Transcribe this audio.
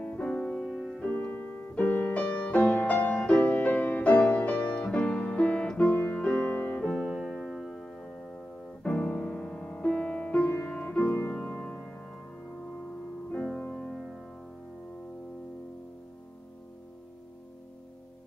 (no speech)